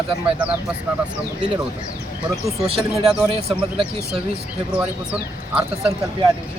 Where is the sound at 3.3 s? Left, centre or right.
Right.